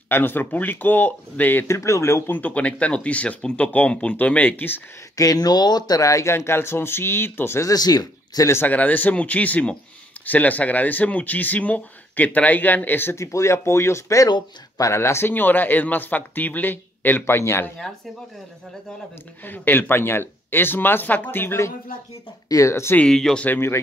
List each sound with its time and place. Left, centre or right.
0.1 s speech: left
1.7 s speech: left
2.3 s speech: left
5.1 s speech: left
6.3 s speech: left
7.6 s speech: left
8.6 s speech: left
13.1 s speech: left
17.3 s speech: left
19.4 s speech: left
22.7 s speech: left
23.0 s speech: centre